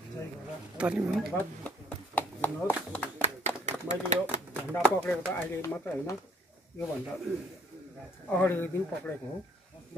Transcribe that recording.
धन्यवाद। हेर्नुहोस्, मैले यो झन्डा पक्रेको त अहिले मात्र होइन, योभन्दा अगाडिदेखि पक्रेको हो।